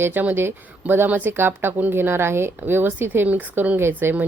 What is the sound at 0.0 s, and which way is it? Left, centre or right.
Speech, right.